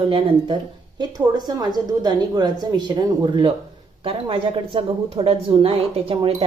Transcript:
शिजवल्यानंतर हे थोडंसं माझं दूध आणि गुळाचं मिश्रण उरलं, कारण माझ्याकडचा गहू थोडा जुना आहे, त्याच्यामुळे.